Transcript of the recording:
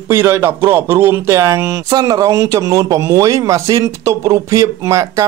210គ្រាប់ រួមទាំងសាន់រងចំនួន6 ម៉ាស៊ីនផ្ទុករូបភាពម៉ាកកា